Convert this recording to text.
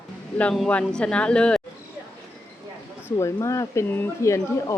รางวัลชนะเลิศ สวยมากเป็นเทียนที่อ